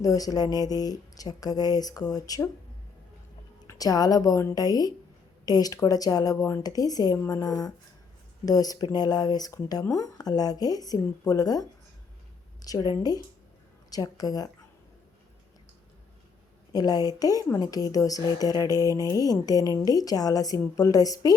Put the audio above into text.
దోశలు అనేది చక్కగా వేసుకోవచ్చు. చాలా బాగుంటాయి, టేస్ట్ కూడా చాలా బాగుంటుంది. సేమ్ మన దోశ పిండి ఎలా వేసుకుంటామో అలాగే సింపుల్గా చూడండి చక్కగా ఇలా అయితే మనకి దోశలు అయితే రెడీ అయినాయి. ఇంతేనండి, చాలా సింపుల్ రెసిపీ.